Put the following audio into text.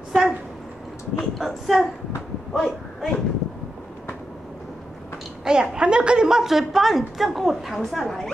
3、1、2、3，喂喂，哎呀，还没有跟你抹嘴巴，你这样给我躺下来。